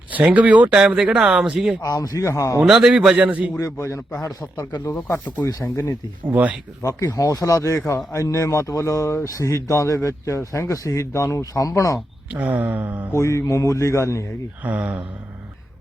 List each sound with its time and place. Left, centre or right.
0.1 s speech: centre
1.8 s speech: left
2.6 s speech: centre
3.6 s speech: left
4.2 s a man's voice: left
5.7 s speech: left
6.2 s speech: centre
6.8 s speech: left
12.3 s speech: centre
13.1 s speech: left
14.6 s speech: centre